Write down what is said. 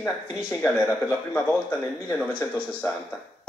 Finisce in galera per la prima volta nel 1960.